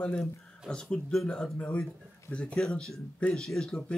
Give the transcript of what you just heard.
עליהם, הזכות גדולה עד מאוד, וזה קרן פה שיש לו פה.